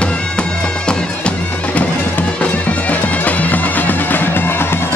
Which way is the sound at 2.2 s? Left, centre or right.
Left.